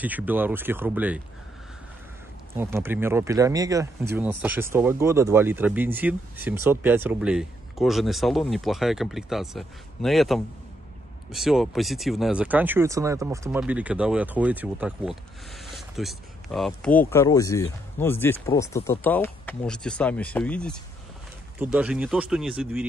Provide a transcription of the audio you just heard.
Белорусских рублей. Вот, например, Opel Omega 96 -го года, 2 литра бензин, 705 рублей. Кожаный салон, неплохая комплектация. На этом все позитивное заканчивается на этом автомобиле, когда вы отходите вот так вот. То есть по коррозии, ну, здесь просто тотал, можете сами все видеть. Тут даже не то, что низы двери.